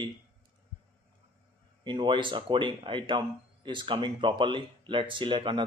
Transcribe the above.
Invoice according item is coming properly. Let's select another.